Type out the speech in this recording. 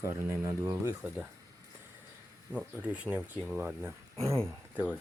Шикарний на два виходи. Ну, річ не в тім, ладно. То.